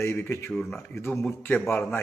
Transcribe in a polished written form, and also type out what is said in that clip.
ದೈವಿಕ ಚೂರ್ಣ ಇದು ಮುಖ್ಯ ಭಾಳ. ನಾ.